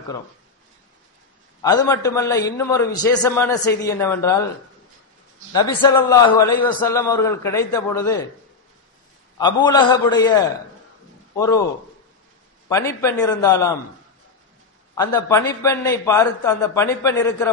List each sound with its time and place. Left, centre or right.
1.6 s a man's voice: centre
5.5 s a man's voice: centre
9.4 s a man's voice: centre
12.6 s a man's voice: centre
15.0 s a man's voice: centre